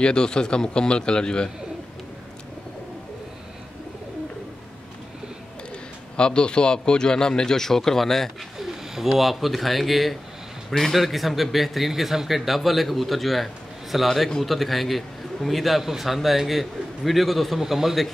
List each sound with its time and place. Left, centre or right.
0.0 s a man's voice: centre
6.1 s a man's voice: left; by 8.3 s centre
8.5 s speech: centre